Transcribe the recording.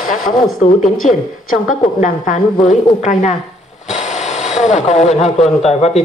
Đã có một số tiến triển trong các cuộc đàm phán với Ukraine. Cầu nguyện hàng tuần tại Vatican.